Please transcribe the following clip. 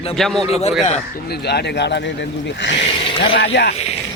घ्या मोकळा पोरगा. तुमची गाडे गाडा नाही त्यांची. राजा.